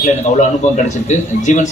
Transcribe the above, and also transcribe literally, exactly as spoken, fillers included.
எனக்கு அவ்வளோ அனுபவம் கிடைச்சிருக்கு. ஜீவன்.